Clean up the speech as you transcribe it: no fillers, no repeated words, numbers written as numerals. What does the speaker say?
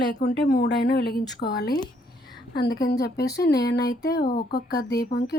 లేకుంటే మూడైనా వెలిగించుకోవాలి. అందుకని చెప్పేసి నేనైతే ఒక్కొక్క దీపంకి.